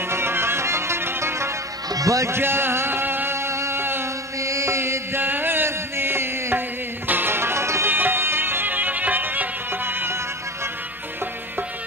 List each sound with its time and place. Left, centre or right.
0.1 s music: right
2.0 s speech: right
2.3 s music: right
4.4 s mantra: right
5.2 s music: right
7.9 s music: right